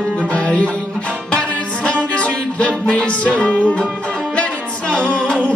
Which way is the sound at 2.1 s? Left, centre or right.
Left.